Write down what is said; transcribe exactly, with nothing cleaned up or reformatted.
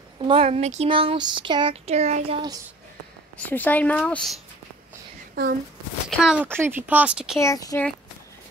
Another Mickey Mouse character, I guess. Suicide Mouse. Um, it's kind of a creepypasta character.